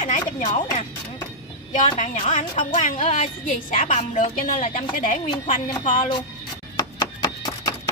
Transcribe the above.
Nãy Trâm nhổ nè, do bạn nhỏ ảnh không có ăn gì xả bầm được cho nên là Trâm sẽ để nguyên khoanh trong kho luôn.